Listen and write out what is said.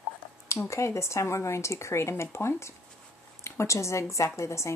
Okay, this time we're going to create a midpoint, which is exactly the same.